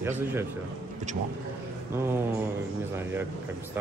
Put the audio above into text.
Я заезжаю всегда. Почему? Ну, не знаю, я как бы.